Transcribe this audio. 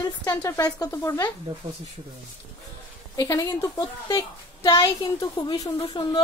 স্ট্যান্ডটার price কত পড়বে? এটা 2500 টাকা। এখানে কিন্তু প্রত্যেকটাই কিন্তু খুবই সুন্দর সুন্দর।